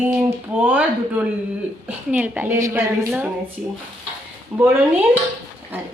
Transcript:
দিন পর দুটো নেল পালিশ কেনা হলো। কিনেছি, বড় নীল আর।